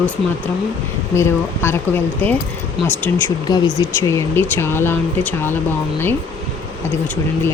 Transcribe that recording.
మాత్రం మీరు అరకు వెళ్తే మస్ట్ అండ్ షుడ్గా విజిట్ చేయండి. చాలా అంటే చాలా బాగున్నాయి. అదిగో చూడండి.